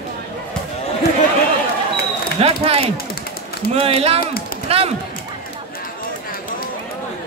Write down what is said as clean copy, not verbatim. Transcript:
Rất hay. 15-5.